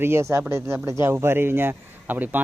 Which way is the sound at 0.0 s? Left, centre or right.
Right.